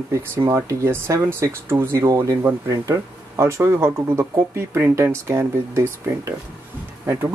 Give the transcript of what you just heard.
Pixima TS7620 all-in-one printer. I'll show you how to do the copy, print and scan with this printer. And to